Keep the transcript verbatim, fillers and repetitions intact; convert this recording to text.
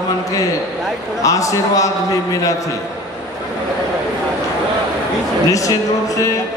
मन के आशीर्वाद भी मिला थे। निश्चित रूप से।